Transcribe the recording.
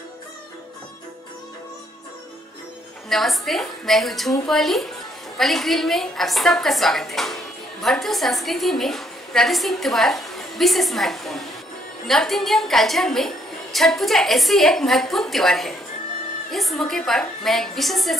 नमस्ते, मैं हूँ झुमू पाली। पाली ग्रिल में आप सबका स्वागत है। भारतीय संस्कृति में प्रादेशिक त्यौहार विशेष महत्वपूर्ण। North Indian culture में छठ पूजा ऐसी एक महत्वपूर्ण त्यौहार है। इस मौके पर मैं एक विशेष।